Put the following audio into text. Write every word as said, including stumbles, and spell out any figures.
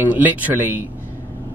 Literally.